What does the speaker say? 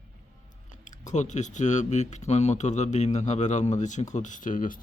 Kod istiyor. Büyük ihtimal motorda beyinden haber almadığı için kod istiyor, göster.